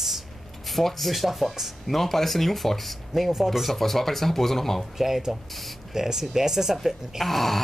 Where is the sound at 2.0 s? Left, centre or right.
Centre.